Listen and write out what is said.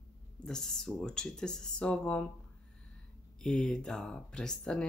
Da se suočite sa sobom i da prestane.